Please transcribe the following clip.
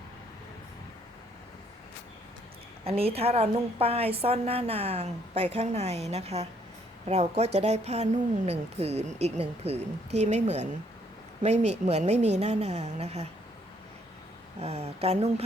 อันนี้ถ้าเรานุ่งป้ายซ่อนหน้านางไปข้างในนะคะ เราก็จะได้ผ้านุ่งหนึ่งผืนอีกหนึ่งผืนที่ไม่เหมือน ไม่มีหน้านางนะคะ การนุ่ง